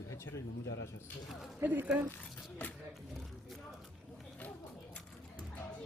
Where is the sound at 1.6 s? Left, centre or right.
Right.